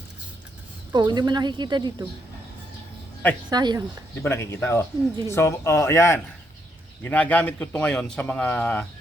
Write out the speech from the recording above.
Oh, hindi mo nakikita dito. Ay. Sayang. Di ba nakikita? Oh. Hindi. So, oh, ayan. Ginagamit ko to ngayon sa mga